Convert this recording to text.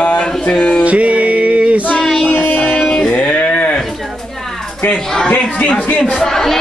One, two, Cheese! Yeah. Okay, games, games, games.